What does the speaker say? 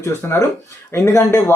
చూస్తున్నారు. ఎందుకంటే